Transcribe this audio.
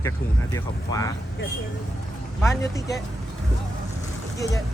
Chắc khung ha dia khŏm khua. Man ñu ti jĕ. Jĕ jĕ.